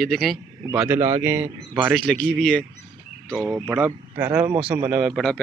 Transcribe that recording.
ये देखें बादल आ गए हैं, बारिश लगी हुई है, तो बड़ा प्यारा मौसम बना हुआ है, बड़ा।